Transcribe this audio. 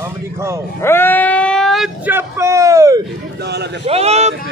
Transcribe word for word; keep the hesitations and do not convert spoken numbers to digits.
दिखाओ। चुप। चुप।